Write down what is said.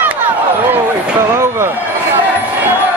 Oh, he fell over.